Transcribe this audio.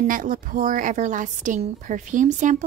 Net Lepore Everlasting Perfume Sample.